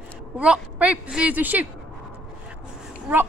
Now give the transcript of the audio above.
Rock, paper, scissors, shoot. Rock,